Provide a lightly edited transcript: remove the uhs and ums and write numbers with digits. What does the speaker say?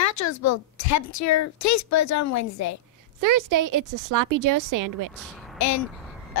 Nachos will tempt your taste buds on Wednesday. Thursday, it's a Sloppy Joe sandwich. And